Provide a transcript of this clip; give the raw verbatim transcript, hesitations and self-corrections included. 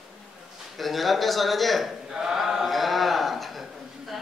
Kedengaran nggak suaranya? Enggak.